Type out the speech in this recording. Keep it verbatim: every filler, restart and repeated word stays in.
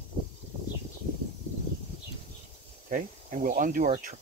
Okay, and we'll undo our